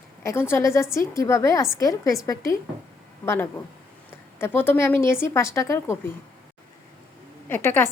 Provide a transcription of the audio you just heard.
এখন চলে যাচ্ছি কিভাবে আজকের ফেস প্যাকটি বানাবো। তা প্রথমে আমি নিয়েছি 5 টাকার কপি। একটা।